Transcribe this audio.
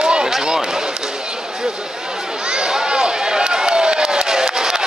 There's one.